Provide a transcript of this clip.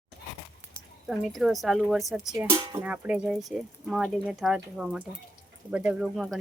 તો મિત્રો, ચાલુ વરસાદ છે અને આપણે જાય છે મહાદેવને થાળ ધરવા માટે. તો બધા બ્લોગમાં.